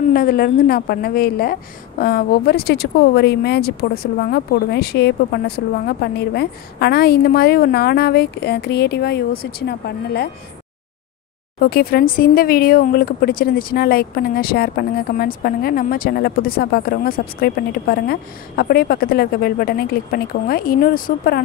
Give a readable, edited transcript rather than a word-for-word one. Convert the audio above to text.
அதுலேருந்து நான் பண்ணவே இல்லை. ஒவ்வொரு ஸ்டிச்சுக்கும் ஒவ்வொரு இமேஜ் போட சொல்லுவாங்க, போடுவேன். ஷேப்பு பண்ண சொல்லுவாங்க, பண்ணிடுவேன். ஆனால் இந்த மாதிரி ஒரு நானாகவே க்ரியேட்டிவாக யோசித்து நான் பண்ணலை. ஓகே ஃப்ரெண்ட்ஸ், இந்த வீடியோ உங்களுக்கு பிடிச்சிருந்துச்சுன்னா லைக் பண்ணுங்கள், ஷேர் பண்ணுங்கள், கமெண்ட்ஸ் பண்ணுங்கள். நம்ம சேனலை புதுசாக பார்க்குறவங்க சப்ஸ்கிரைப் பண்ணிவிட்டு பாருங்கள். அப்படியே பக்கத்தில் இருக்க பெல் பட்டனை கிளிக் பண்ணிக்கோங்க. இன்னொரு சூப்பரான